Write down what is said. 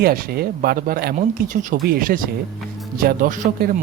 ইতিহাসে বারবার এমন কিছু ছবি এসেছে যা দর্শকের।